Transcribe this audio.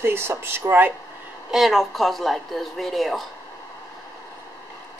Please subscribe and of course like this video.